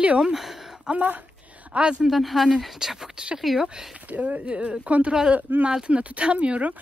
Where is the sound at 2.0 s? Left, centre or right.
Centre.